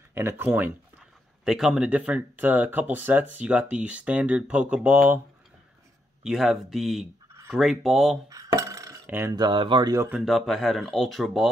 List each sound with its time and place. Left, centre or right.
0.1 s speech: centre
6.2 s speech: centre
8.3 s dishes: centre